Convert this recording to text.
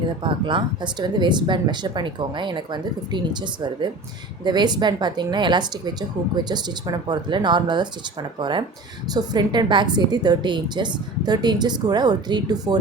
இதை பார்க்கலாம். ஃபஸ்ட்டு வந்து waste pant measure பண்ணிக்கோங்க. எனக்கு வந்து 15 இன்ச்சஸ் வருது. இந்த வேஸ்ட் பேண்ட் பார்த்தீங்கன்னா எலாஸ்டிக் வச்சு ஹூக் வச்சு ஸ்டிச் பண்ண போகிறதில்ல, நார்மலாக தான் ஸ்டிச் பண்ண போகிறேன். So front and back சேர்த்து 30 இன்ச்சஸ். 30 இன்ச்சஸ் கூட ஒரு 3 to 4.